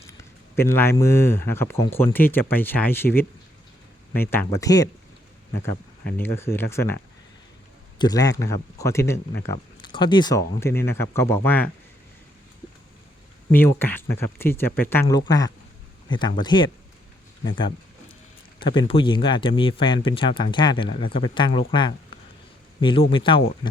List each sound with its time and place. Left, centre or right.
0.5 s speech: centre
6.2 s speech: centre
13.5 s speech: centre